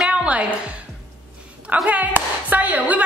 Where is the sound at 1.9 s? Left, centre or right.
Right.